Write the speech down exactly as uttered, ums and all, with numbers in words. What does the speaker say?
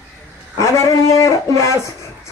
आदरणीय या.